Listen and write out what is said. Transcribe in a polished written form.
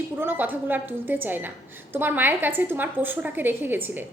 পুরনো কথাগুলো আর তুলতে চাই না। তোমার মায়ের কাছে তোমার পোষ্যটাকে রেখে গেছিলে।